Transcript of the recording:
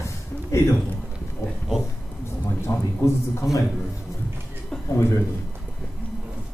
え、でも、お、お前ちゃんと一個ずつ考えてくれる。面白いと。